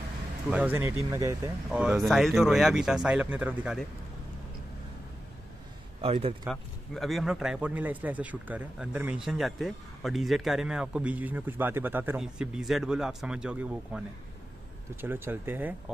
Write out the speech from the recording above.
2018 में गए थे और साहिल तो रोया भी था। साहिल अपने तरफ दिखा दे और इधर दिखा। अभी हम लोग ट्राइपॉड नहीं लाए इसलिए ऐसे शूट कर रहे हैं। अंदर मेंशन जाते हैं और डीजेड के बारे में आपको बीच बीच में कुछ बातें बताते रहूँ। सिर्फ डीजेड बोलो आप समझ जाओगे वो कौन है। तो चलो चलते हैं।